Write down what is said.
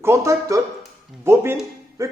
Kontaktör, bobin ve